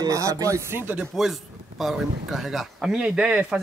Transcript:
Amarrar com a cinta depois para carregar. A minha ideia é fazer.